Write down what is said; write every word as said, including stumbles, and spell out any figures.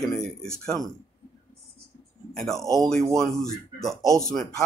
Is coming. And the only one who's the ultimate power.